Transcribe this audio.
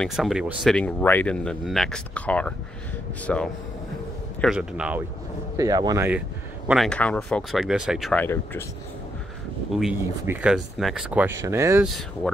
Somebody was sitting right in the next car. So here's a Denali. So yeah, when I encounter folks like this, I try to just leave, because the next question is, what